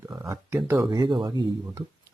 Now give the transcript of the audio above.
ಅತ್ಯಂತ ವೇಗವಾಗಿ ಈ ಒಂದು.